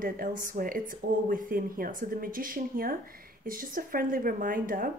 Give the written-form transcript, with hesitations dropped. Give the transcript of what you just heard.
it elsewhere. It's all within here. So the Magician here is just a friendly reminder.